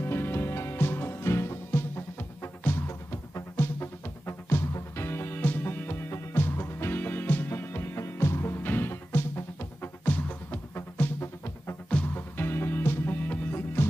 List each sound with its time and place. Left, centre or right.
0.0 s music: left
10.7 s music: left
11.9 s music: left